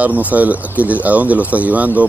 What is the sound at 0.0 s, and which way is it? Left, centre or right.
Speech, right.